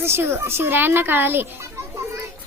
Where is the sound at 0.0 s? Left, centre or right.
Right.